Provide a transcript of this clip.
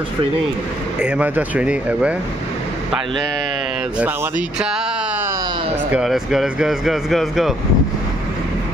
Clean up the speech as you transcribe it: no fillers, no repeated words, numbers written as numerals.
Training. AMI Judge training at where? Thailand. Sawadee. Let's go, let's go, let's go, let's go, let's go, let's go.